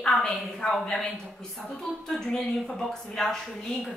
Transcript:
America. Ovviamente ho acquistato tutto, giù nell'info box vi lascio il link.